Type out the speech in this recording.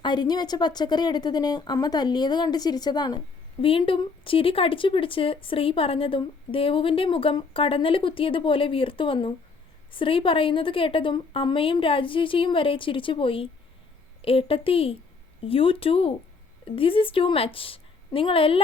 അരിഞ്ഞു വെച്ച പച്ചക്കറി എടുത്തതിന് അമ്മ തല്ലിയത് കണ്ട് ചിരിച്ചതാണ്. വീണ്ടും ചിരി കടിച്ചു പിടിച്ച് ശ്രീ പറഞ്ഞതും ദേവുവിന്റെ മുഖം കടന്നൽ കുത്തിയതുപോലെ വീർത്തു വന്നു. ശ്രീ പറയുന്നത് കേട്ടതും അമ്മയും രാജചേച്ചിയും വരെ ചിരിച്ചുപോയി. ഏട്ടത്തി, you too, this is too much. നിങ്ങളെല്ലാ.